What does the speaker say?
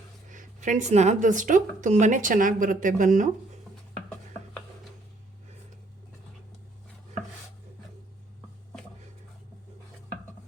Friends, ನಾದಷ್ಟು ತುಂಬಾ ಚೆನ್ನಾಗಿ ಬರುತ್ತೆ ಬನ್ನು.